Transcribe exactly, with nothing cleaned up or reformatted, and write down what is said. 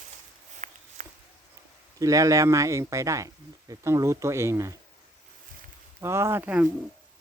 ที่แล้วแล้วมาเองไปได้แต่ต้องรู้ตัวเองนะ อ๋อถ้า